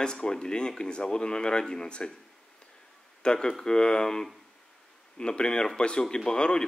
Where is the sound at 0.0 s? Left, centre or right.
Centre.